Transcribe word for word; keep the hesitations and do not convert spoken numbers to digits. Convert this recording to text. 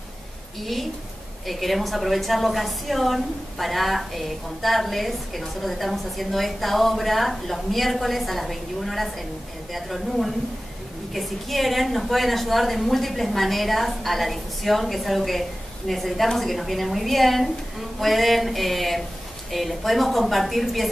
Y eh, queremos aprovechar la ocasión para eh, contarles que nosotros estamos haciendo esta obra los miércoles a las veintiuna horas en el Teatro Nun, y que si quieren nos pueden ayudar de múltiples maneras a la difusión, que es algo que necesitamos y que nos viene muy bien. Pueden, eh, eh, les podemos compartir piezas.